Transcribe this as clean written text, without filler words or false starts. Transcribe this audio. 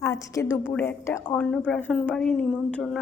আজকে দুপুরে একটা অন্নপ্রাশন বাড়ির নিমন্ত্রণ।